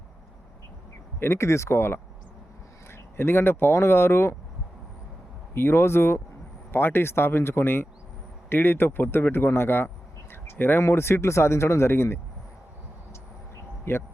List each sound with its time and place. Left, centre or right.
1.2 s speech: left
3.2 s a man's voice: left
5.5 s a man's voice: left
13.9 s a man's voice: left